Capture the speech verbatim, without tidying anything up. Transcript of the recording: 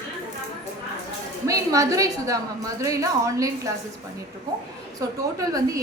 Main Madurai Sudha ma'am, மதுரையில் online classes பண்ணிகிட்ருக்கோம். So total வந்து.